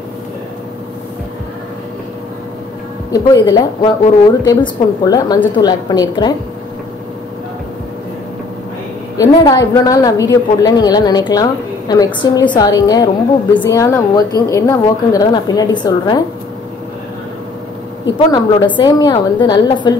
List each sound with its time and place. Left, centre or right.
3.1 s a woman's voice: centre
9.1 s a woman's voice: centre
18.1 s a woman's voice: centre